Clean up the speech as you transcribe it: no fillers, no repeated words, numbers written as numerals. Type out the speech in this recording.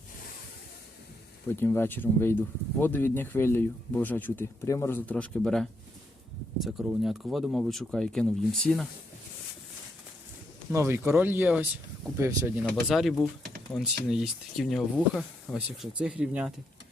Потім вечором вийду, воду від них вилію, бо вже чути, приморозок трошки бере. Це коровенятко воду, мабуть, шукає, кинув їм сіна. Новий король є ось, купив сьогодні на базарі був. Он сіно їсть, такі в нього вуха, ось якщо цих рівняти.